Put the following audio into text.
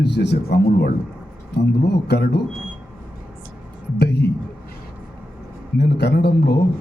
చేశారు అమూల్ వాళ్ళు. అందులో కరడు, దహి. నేను కన్నడంలో.